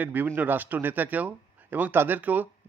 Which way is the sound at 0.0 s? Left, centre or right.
Right.